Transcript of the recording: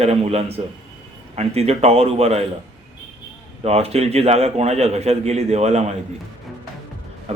मुलांचं, आणि तिथे टॉवर उभा राहिला. तर हॉस्टेलची जागा कोणाच्या घशात गेली देवाला माहिती.